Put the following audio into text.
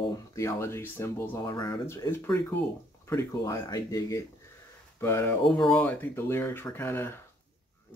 Theology symbols all around. It's pretty cool. Pretty cool. I dig it. But overall, I think the lyrics were kind of,